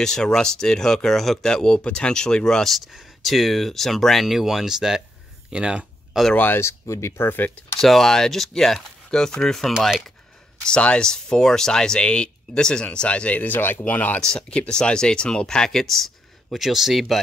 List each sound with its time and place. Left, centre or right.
0.0 s speech: centre
2.7 s speech: centre
6.3 s speech: left
6.6 s speech: left
7.2 s speech: left
7.8 s speech: centre
10.6 s speech: left
14.2 s speech: centre